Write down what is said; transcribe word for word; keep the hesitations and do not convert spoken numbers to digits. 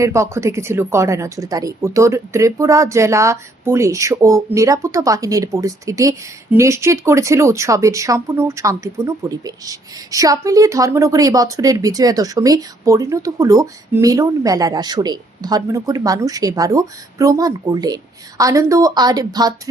পক্ষ থেকে ছিল কড়া নজরদারি। উত্তর ত্রিপুরা জেলা পুলিশ ও নিরাপত্তা বাহিনীর পরিস্থিতি নিশ্চিত করেছিল উৎসবের সম্পূর্ণ শান্তিপূর্ণ পরিবেশ। সব মিলিয়ে ধর্মনগরে এবছরের বিজয়া দশমী পরিণত হল মিলন মেলার আসরে। ধর্মনগর মানুষ এবারও প্রমাণ করলেন আনন্দ আর ভাতৃ।